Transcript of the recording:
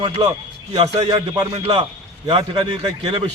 म्हटलं की असं या डिपार्टमेंटला या ठिकाणी काही केल्यापेक्षा.